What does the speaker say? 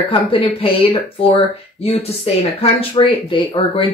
Company paid for you to stay in a country. They are going